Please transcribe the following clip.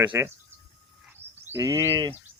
છે કે એ.